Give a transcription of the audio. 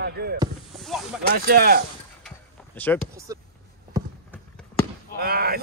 ナイス。よっしゃ。